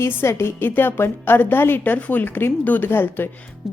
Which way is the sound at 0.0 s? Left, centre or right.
Left.